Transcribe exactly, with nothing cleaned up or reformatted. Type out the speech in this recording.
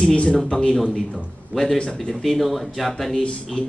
Sinison ng Panginoon dito. Whether sa Filipino, Japanese,